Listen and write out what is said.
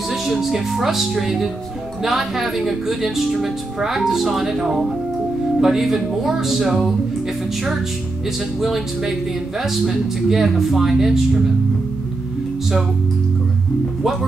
Musicians get frustrated not having a good instrument to practice on at home, but even more so if a church isn't willing to make the investment to get a fine instrument. So what we're